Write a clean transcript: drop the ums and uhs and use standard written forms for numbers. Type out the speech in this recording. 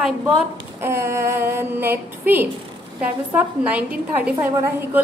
5ত নেডফি, তাৰপিছত 1935ত আহি গ'ল।